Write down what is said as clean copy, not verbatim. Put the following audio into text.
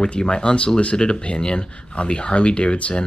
With you my unsolicited opinion on the Harley-Davidson